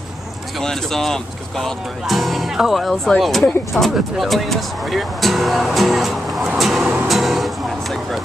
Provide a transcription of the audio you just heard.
Let's go playing a song. It's called Break. Oh, I was like, Whoa, am I playing this right here? Second.